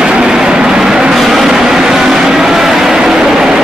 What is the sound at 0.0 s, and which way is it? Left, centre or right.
Train, centre.